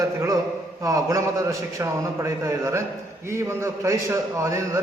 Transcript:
ವಿದ್ಯಾರ್ಥಿಗಳು ಗುಣಮಟ್ಟದ ಶಿಕ್ಷಣವನ್ನು ಪಡೆಯುತ್ತಾ ಇದ್ದಾರೆ. ಈ ಒಂದು ಕ್ರೈಸ್ಟ್ ಅಧೀನದಲ್ಲಿ.